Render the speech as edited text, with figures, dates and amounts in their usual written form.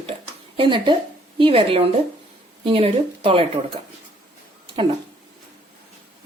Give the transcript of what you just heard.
എന്നിട്ട് ഈ വിരലുകൊണ്ട് ഇങ്ങനെ ഒരു തുളയിട്ട് കൊടുക്കാം. കണ്ടോ?